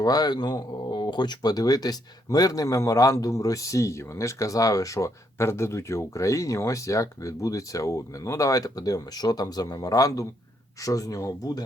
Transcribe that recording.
Ну, хочу подивитись мирний меморандум Росії. Вони ж казали, що передадуть його Україні, ось як відбудеться обмін. Ну, давайте подивимось, що там за меморандум, що з нього буде.